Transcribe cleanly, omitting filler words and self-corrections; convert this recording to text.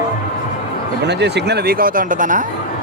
ఇప్పటి నుంచి signal weak అవుతూ ఉంటుందన్నా.